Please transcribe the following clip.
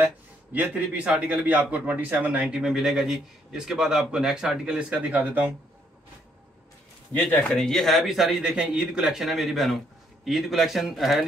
ये 3 piece article भी आपको 2790 में मिलेगा जी। इसके बाद आपको नेक्स्ट आर्टिकल इसका दिखा देता हूँ। ये चेक करें, ये है भी सारी देखें ईद कलेक्शन है मेरी बहनों, ईद कलेक्शन है।